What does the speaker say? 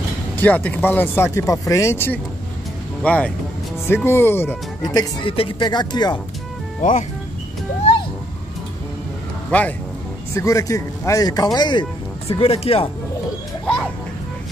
Aqui, ó, tem que balançar aqui pra frente. Vai. Segura. E tem que pegar aqui, ó. Ó. Vai. Segura aqui. Aí, calma aí. Segura aqui, ó.